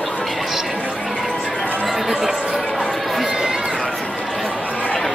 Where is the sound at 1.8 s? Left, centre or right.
Centre.